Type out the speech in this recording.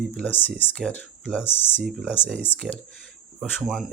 B plus C square plus C plus A square সমান।